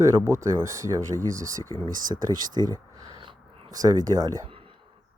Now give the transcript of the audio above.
І роботи, ось я вже їздив скільки, місяця 3-4. Все в ідеалі.